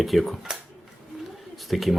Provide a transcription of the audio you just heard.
Теку. С таким.